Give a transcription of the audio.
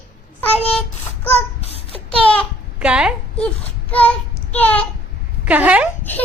काय? काय?